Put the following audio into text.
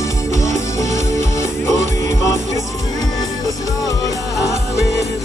Und ich mag das Gefühl, dass ich da daheim bin.